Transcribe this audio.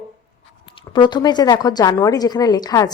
প্রথমে যে দেখো জানুয়ারি যেখানে লেখা আছে।